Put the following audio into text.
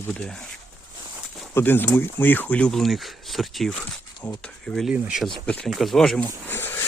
Буде один з моїх улюблених сортів. От, Евеліна, зараз быстренько зважимо.